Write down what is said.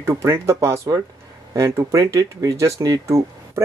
To print the password, and to print it we just need to